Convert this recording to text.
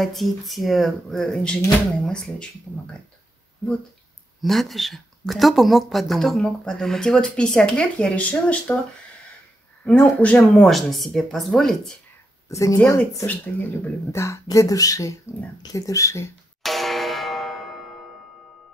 Инженерные мысли очень помогают. Вот. Надо же, кто бы мог подумать. Кто бы мог подумать. И вот в 50 лет я решила, что, ну, уже можно себе позволить делать то, что я люблю. Да, для души. Да. Для души.